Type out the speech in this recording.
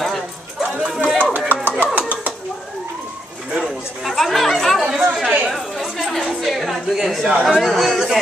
The middle one's Look at it.